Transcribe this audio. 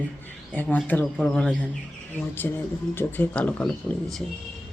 একমাত্র উপরওয়ালা জানে। হচ্ছে না, দেখুন চোখে কালো কালো পড়ে গেছে।